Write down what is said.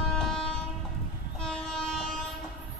(no speech)